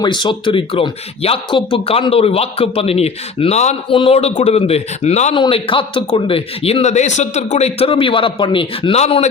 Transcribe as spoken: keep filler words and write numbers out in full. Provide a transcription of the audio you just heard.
உம்மை சோத்திரிக்கிறோம். யாக்கோபுக்கு ஆண்டவர் வாக்கு பண்ணினீர், நான் உன்னோடு கூட இருந்து நான் உன்னை காத்துக்கொண்டு இந்த தேசத்திற்குடை திரும்பி வர பண்ணி நான் உனக்கு.